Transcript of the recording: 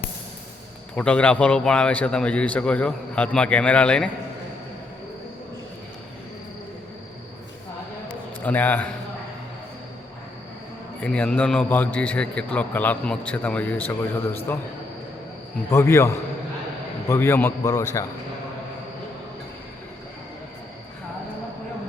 ફોટોગ્રાફરો પણ આવે છે, તમે જોઈ શકો છો, હાથમાં કેમેરા લઈને. અને આ એની અંદરનો ભાગ જે છે કેટલો કલાત્મક છે, તમે જોઈ શકો છો દોસ્તો. ભવ્ય ભવ્ય મકબરો છે આ.